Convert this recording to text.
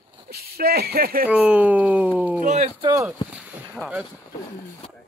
6! To je to!